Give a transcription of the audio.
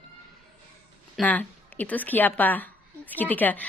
Nah, itu segi apa? Segitiga.